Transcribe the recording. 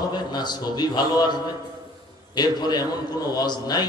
হবে, না ছবি ভালো আসবে। এরপরে এমন কোন ওয়াজ নাই।